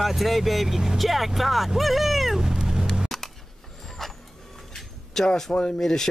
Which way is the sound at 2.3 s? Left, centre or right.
Centre.